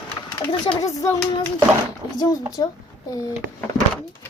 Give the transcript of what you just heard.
Arkadaşlar, biraz hızlı olmam lazım çünkü videomuz bitiyor. Şimdi.